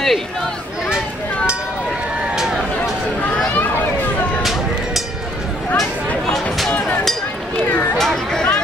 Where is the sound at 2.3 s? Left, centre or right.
Centre.